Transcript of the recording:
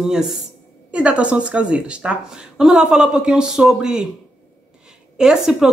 Minhas hidratações caseiras, tá? Vamos lá falar um pouquinho sobre esse produto.